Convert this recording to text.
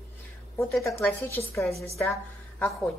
Вот это классическая звезда охотника.